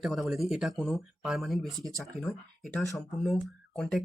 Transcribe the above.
একটা কথা বলে দিই, এটা কোনো পার্মানেন্ট বেসিকের চাকরি নয়, এটা সম্পূর্ণ কন্ট্রাক্ট।